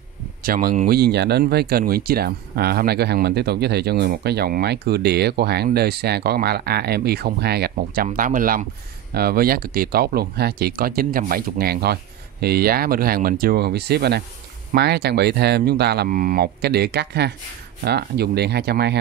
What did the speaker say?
Chào mừng quý diễn giả đến với kênh Nguyễn Chí Đạm. Hôm nay cửa hàng mình tiếp tục giới thiệu cho người một cái dòng máy cưa đĩa của hãng DCA có mã là AMI02-185, với giá cực kỳ tốt luôn ha, chỉ có 970.000 thôi. Thì giá bên cửa hàng mình chưa còn bị ship anh em. Máy trang bị thêm chúng ta là một cái đĩa cắt ha. Đó, dùng điện 220.